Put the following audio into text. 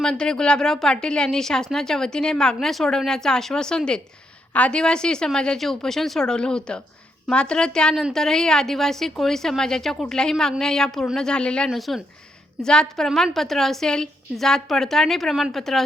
मंत्री गुलाबराव पाटील यांनी शासनाच्या वतीने मागण्या सोडवण्याचं आश्वासन देत आदिवासी समाजाचे उपोषण सोडवलं होतं. मात्र त्यानंतरही आदिवासी कोळी समाजाच्या कुठल्याही मागण्या या पूर्ण झालेल्या नसून जात प्रमाणपत्र असेल, जात पडताळणी प्रमाणपत्र.